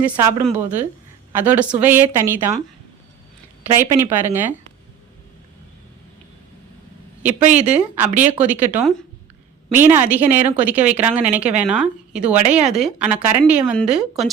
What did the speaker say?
சாப்பிடும்போது அதோட சுவையே தனி தான். ட்ரை பண்ணி பாருங்கள். இப்போ இது அப்படியே கொதிக்கட்டும். மீனை அதிக நேரம் கொதிக்க வைக்கிறாங்கன்னு நினைக்க வேணாம், இது உடையாது. ஆனால் கரண்டியை வந்து கொஞ்சம்.